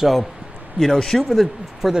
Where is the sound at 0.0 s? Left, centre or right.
Centre.